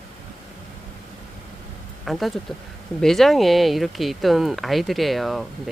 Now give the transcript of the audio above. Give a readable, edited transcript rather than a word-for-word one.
안 따줬던 매장에 이렇게 있던 아이들이에요. 근데.